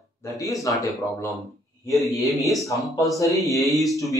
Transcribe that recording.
That is not a problem. Here aim is compulsory A is to be.